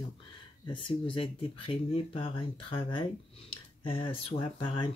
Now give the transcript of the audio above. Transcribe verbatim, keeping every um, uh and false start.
Si vous êtes déprimé par un travail, euh, soit par un.